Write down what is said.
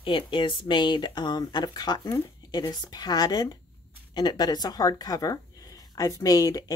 It is made out of cotton. It is padded, but it's a hardcover. I've made